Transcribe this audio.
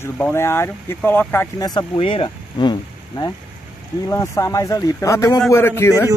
Do balneário e colocar aqui nessa bueira, né? E lançar mais ali. Pelo tem uma bueira aqui, né?